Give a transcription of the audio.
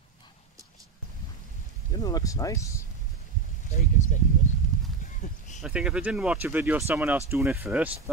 It looks nice. Very conspicuous. I think if I didn't watch a video of someone else doing it first,